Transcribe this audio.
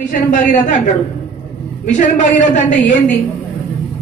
Machine Bhagiratha అంటాడు. Machine Bhagiratha అంటే ఏంది?